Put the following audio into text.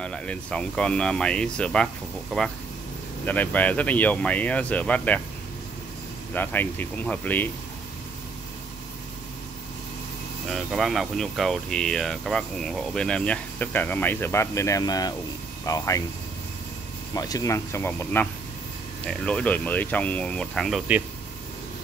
Lại lên sóng con máy rửa bát phục vụ các bác. Giờ này về rất là nhiều máy rửa bát đẹp, giá thành thì cũng hợp lý. Các bác nào có nhu cầu thì các bác ủng hộ bên em nhé. Tất cả các máy rửa bát bên em bảo hành mọi chức năng trong vòng một năm. Đấy, lỗi đổi mới trong một tháng đầu tiên.